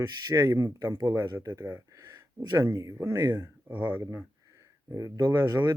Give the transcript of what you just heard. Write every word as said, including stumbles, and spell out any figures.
Ще йому там полежати треба. Уже ні, вони гарно е, долежали.